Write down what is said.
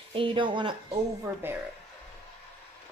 And you don't want to overbear it.